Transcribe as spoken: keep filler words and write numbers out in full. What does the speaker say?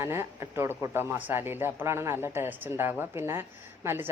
ഞാൻ ഇട്ട് കൊടുക്കും കേട്ടോ മസാലയിൽ. അപ്പോഴാണ് നല്ല ടേസ്റ്റ് ഉണ്ടാവുക. പിന്നെ മല്ലി.